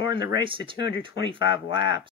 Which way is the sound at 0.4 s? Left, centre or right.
Centre.